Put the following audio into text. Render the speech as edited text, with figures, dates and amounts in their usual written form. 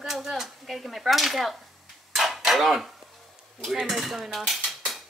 Go, go. I gotta get my brownies out. Hold on. The timer's going off.